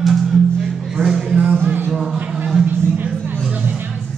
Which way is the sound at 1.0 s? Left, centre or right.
Centre.